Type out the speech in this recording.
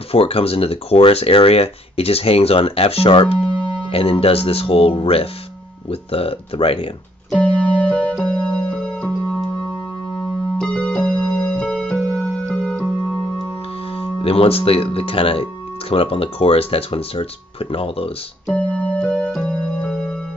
Before it comes into the chorus area, it just hangs on F sharp and then does this whole riff with the right hand. Then once the kind of it's coming up on the chorus, that's when it starts putting all those.